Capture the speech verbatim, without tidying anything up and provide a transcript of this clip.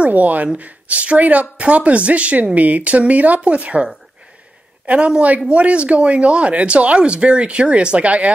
One straight up propositioned me to meet up with her. And I'm like, what is going on? And so I was very curious. Like I